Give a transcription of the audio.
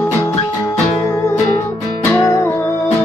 (no speech)